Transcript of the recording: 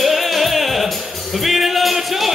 For being in love with your